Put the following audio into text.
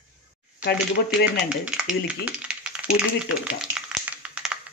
കടുക് പൊട്ടി വരുന്നുണ്ട്. ഇതിലേക്ക് ഉലുവിട്ട് കൊടുക്കാം.